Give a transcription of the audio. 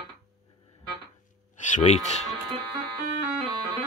Sweet.